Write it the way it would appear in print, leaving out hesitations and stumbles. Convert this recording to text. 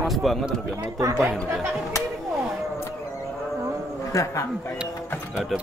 Panas banget ya, mau tumpah ya, ya. Nggak ada.